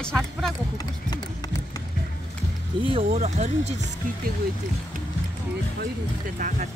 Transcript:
Шалбраагүй хөхөрсөн байна. Тий, өөрөө 20 жил скидээгүй байж тэгээд хоёр хүүхдээ дагаад.